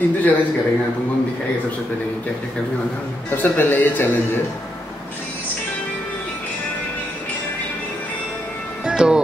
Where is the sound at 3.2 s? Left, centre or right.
Left.